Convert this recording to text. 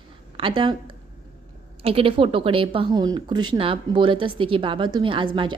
आता इकडे फोटोकडे पाहून कृष्णा बोलत असते की बाबा, तुम्ही आज माझ्या